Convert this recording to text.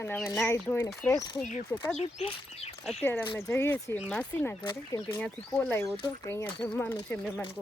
અને અમે નાહી ધોઈને ફ્રેશ થઈ ગયું છે કા દિત્યા? અત્યારે અમે જઈએ છીએ માસીના ઘરે, કેમ કે ત્યાંથી કોલ આવ્યો હતો કે અહીંયા જમવાનું છે મહેમાન.